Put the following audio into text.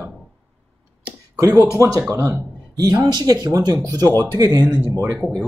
그리고 두 번째 거는 이 형식의 기본적인 구조가 어떻게 되어 있는지 머리에 꼭 외우.